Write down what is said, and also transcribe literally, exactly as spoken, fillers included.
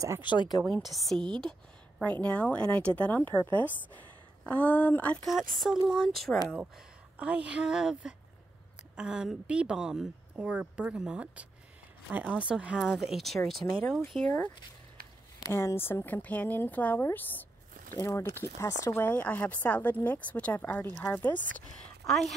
It's actually going to seed right now, and I did that on purpose. Um, I've got cilantro. I have um, bee balm or bergamot. I also have a cherry tomato here and some companion flowers in order to keep pests away. I have salad mix, which I've already harvested. I